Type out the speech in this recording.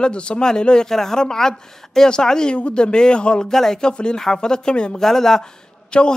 Dowladda Soomaaliya loo yaqaana Haram Cad ayaa saacadihii ugu dambeeyey howlgal ay ka fuliyeen xaafado kamid a magaalada Jowhar.